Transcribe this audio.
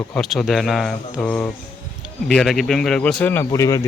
খরচ দেয় না, তো বিয়েটা কি প্রেম করে করছে না পরিবার?